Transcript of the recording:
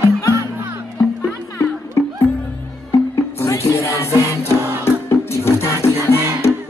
Vorrei chiedere al vento di portarti da me.